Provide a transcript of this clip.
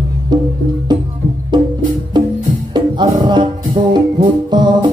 Ratu Buta.